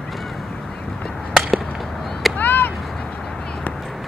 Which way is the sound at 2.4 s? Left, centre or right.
Left.